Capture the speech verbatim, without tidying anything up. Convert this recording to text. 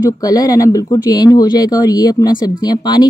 जो कलर है ना बिल्कुल चेंज हो जाएगा और ये अपना सब्जियां पानी।